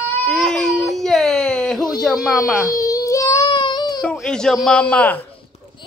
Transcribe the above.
Yeah, who's your mama? Who is your mama?